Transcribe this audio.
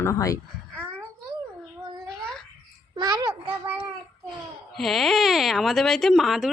হয়। হ্যাঁ, আমাদের বাড়িতে মা।